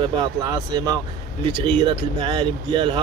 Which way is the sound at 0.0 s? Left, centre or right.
Centre.